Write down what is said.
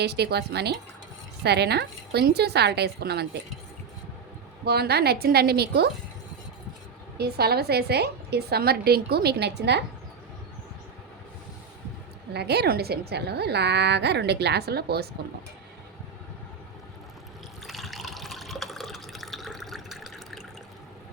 Tasty కోసమని, సరేనా? కొంచెం సాల్ట్ వేసుకున్నాం అంతే. బాగుందా? నచ్చిందండి మీకు ఈ సలవ చేసే ఈ సమ్మర్ డ్రింకు మీకు నచ్చిందా? అలాగే 2 చెంచాలు ఇలాగా 2 గ్లాసుల్లో పోసుకుందాం.